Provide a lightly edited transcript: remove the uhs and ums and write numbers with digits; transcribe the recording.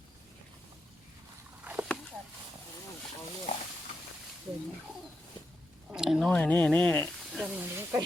น้อยนี่นี่